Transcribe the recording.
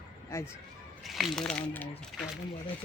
આજ અંદર આવવાનું છે. બોધો.